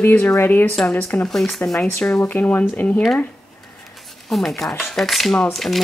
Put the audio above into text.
These are ready, so I'm just gonna place the nicer looking ones in here. Oh my gosh, that smells amazing.